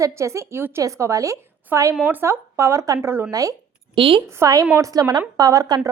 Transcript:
Set చేసి use చేసుకోవాలి. 5 modes of power control ఉన్నాయి. ఈ 5 మోడ్స్లో మనం పవర్ కంట్రోల్.